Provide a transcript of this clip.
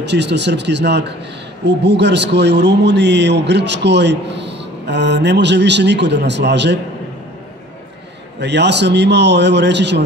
Čisto srpski znak u Bugarskoj, u Rumuniji, u Grčkoj, ne može više niko da nas laže. Ja sam imao, evo reći ću vam.